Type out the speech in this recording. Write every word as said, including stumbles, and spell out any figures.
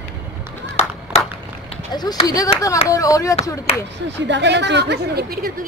इसको सीधे करते ना तो और, और भी अच्छी उड़ती है। सीधा करना चाहिए। रिपीट कर।